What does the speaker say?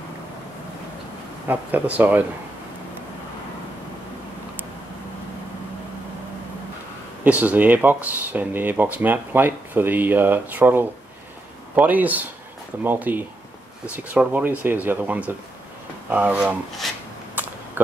Up the other side. This is the airbox and the airbox mount plate for the throttle bodies, the six throttle bodies. Here's the other ones that are got.